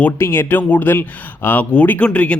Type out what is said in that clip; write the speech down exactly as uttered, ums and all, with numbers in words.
Voting ഏറ്റവും കൂടുതൽ ആ, കൂടിക്കൊണ്ടിരിക്കുന്ന.